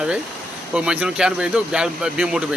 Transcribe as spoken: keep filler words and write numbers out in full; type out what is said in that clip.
ఒక మంచి క్యాన్ పోయింది, ఒక బ్యా- బియ్యం మూట పోయింది.